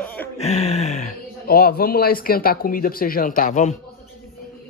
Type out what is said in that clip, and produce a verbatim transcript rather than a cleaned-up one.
Ó, vamos lá esquentar a comida pra você jantar, vamos.